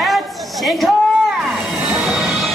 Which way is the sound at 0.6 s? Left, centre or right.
Centre.